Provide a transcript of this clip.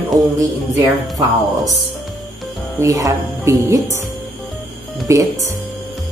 Only in their vowels. We have beat, bit,